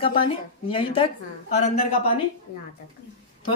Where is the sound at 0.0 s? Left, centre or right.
Centre.